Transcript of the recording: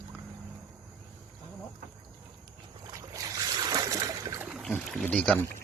วิธีการ